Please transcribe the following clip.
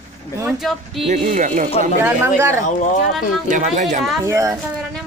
Ngejob di Jalan Manggar. Jalan Manggar. Jalan Manggar. Iya. Sawerannya.